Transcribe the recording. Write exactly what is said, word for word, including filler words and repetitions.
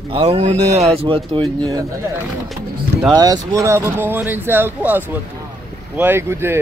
አሁን አስወጡኝ። ዳያስፖራ በመሆኔን ሳያውቁ አስወጡ። ወይ ጉዴ!